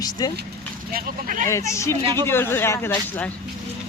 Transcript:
Evet, şimdi gidiyoruz oraya arkadaşlar.